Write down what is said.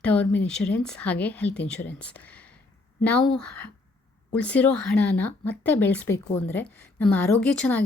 Term insurance ಹಾಗೆ health insurance. ನಾವು ಉಳಿಸಿರೋ ಹಣನ ಮತ್ತೆ ಬೆಳೆಸಬೇಕು ಅಂದರೆ ನಮ್ಮ ಆರೋಗ್ಯ ಚೆನ್ನಾಗಿ.